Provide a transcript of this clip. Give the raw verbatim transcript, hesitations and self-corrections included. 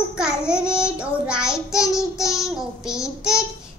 Color it or write anything or paint it.